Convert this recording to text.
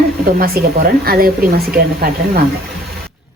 இப்போ மசிக்க போகிறேன். அதை எப்படி மசிக்கிறேன்னு காட்டுறேன்னு வாங்க.